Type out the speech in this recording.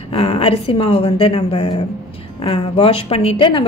அரிசி மாவு வந்து நம்ம வாஷ் பண்ணிவிட்டு நம்ம